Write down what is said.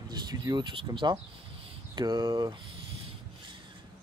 studios, de choses comme ça, que.